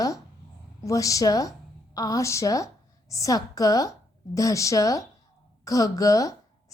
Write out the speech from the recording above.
ವಶ, ಆಶ, ಸಕ, ದಶ, ಖಗ.